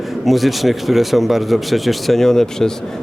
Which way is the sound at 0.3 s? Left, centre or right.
Centre.